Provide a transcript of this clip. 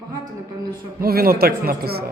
Багато, напевно, що. Ну, він отак кажу, написав.